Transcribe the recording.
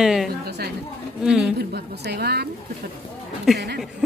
เพิ่นก็ใส่นะ อันนี้เพิ่นบ่ใส่หวาน เพิ่นบ่ใส่นะ